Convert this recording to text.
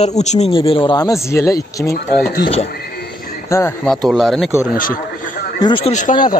3000 ga beraveramiz, yili 2006 ekan. Ha, motorlarini ko'rinishi. Yurish turishi qanaqa?